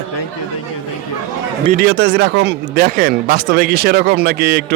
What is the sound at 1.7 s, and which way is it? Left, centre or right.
Speech, right.